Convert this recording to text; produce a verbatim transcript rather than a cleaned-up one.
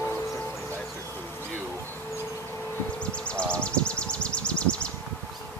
It was certainly nicer for the view. Um,